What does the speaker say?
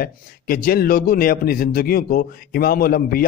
कि जिन लोगों ने अपनी ज़िंदगियों को इमामुल अंबिया।